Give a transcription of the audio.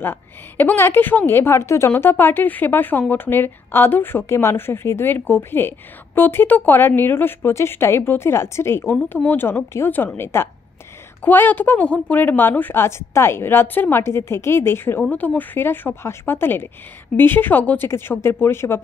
এবং একই সঙ্গে ভারতীয় জনতা পার্টির সেবা সংগঠনের আদর্শকে মানুষের হৃদয়ের গভীরে প্রথিত করার নিরলস প্রচেষ্টায় ব্রতী রাজ্যের এই অন্যতম জনপ্রিয় জননেতা। খোয়াই অথবা মোহনপুরের মানুষ আজ তাই রাজ্যের মাটিতে থেকেই দেশের অন্যতম সেরা সব হাসপাতালের বিশেষজ্ঞ চিকিৎসকদের পরিষেবা।